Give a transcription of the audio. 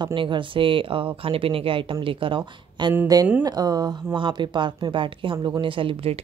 अपने घर से खाने पीने के आइटम लेकर आओ। एंड then वहाँ पे पार्क में बैठ के हम लोगों ने सेलिब्रेट।